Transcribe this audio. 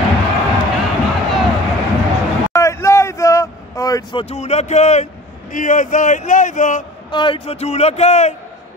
Seid leiser als Fortuna Köln. Ihr seid leiser als Fortuna Köln.